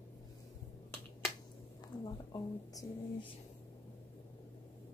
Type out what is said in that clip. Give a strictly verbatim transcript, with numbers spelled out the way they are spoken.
A lot of old C Ds.